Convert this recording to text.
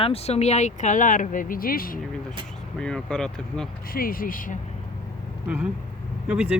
Tam są jajka, larwy, widzisz? Nie widać z moim aparatem, no. Przyjrzyj się. Mhm. No widzę.